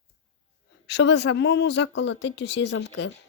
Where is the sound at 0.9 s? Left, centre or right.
Left.